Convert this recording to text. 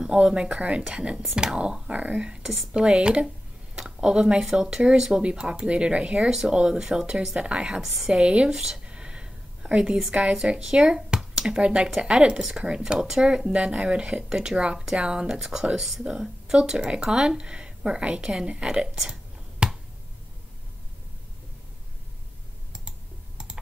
All of my current tenants now are displayed. All of my filters will be populated right here. So all of the filters that I have saved are these guys right here. If I'd like to edit this current filter, then I would hit the drop down that's close to the filter icon where I can edit.